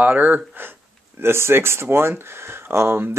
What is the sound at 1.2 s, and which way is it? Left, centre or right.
Speech, right.